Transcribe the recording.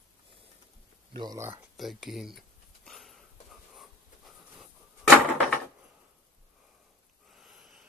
Joo, lähtee kiinni.